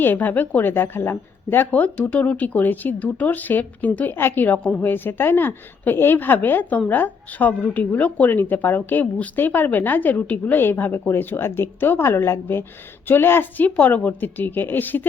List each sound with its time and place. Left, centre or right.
0.0 s a woman's voice: left
1.7 s speech: left
4.4 s speech: left
4.8 s a woman's voice: left